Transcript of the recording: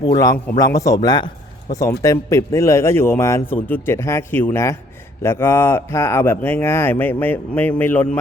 ปูนผมลองผสมแล้ว ผสมเต็มปิบนี่เลยก็อยู่ประมาณ 0.75 คิวนะ แล้วก็ถ้าเอาแบบง่ายๆ ไม่ล้น